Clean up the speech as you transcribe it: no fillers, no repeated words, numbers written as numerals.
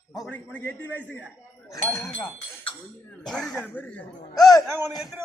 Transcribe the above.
உனக்கு எத்தனை வயசுங்க? ஏய், உனக்கு எத்தனை?